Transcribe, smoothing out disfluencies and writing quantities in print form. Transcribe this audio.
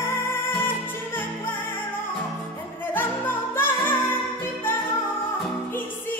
Y me cuelo enredándote en mi pelo. Y si